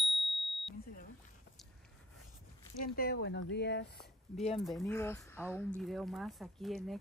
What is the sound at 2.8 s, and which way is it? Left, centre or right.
Speech, left.